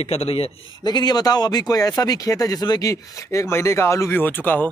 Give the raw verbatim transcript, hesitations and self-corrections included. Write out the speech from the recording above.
दिक्कत नहीं है। लेकिन ये बताओ, अभी कोई ऐसा भी खेत है जिसमें कि एक महीने का आलू भी हो चुका हो?